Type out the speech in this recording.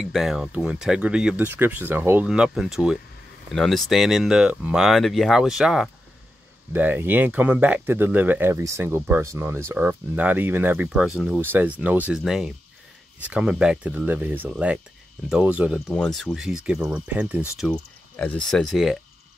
Down through integrity of the scriptures and holding up into it and understanding the mind of Yahawahshi, that he ain't coming back to deliver every single person on this earth, not even every person who says knows his name. He's coming back to deliver his elect, and those are the ones who he's given repentance to, as it says here.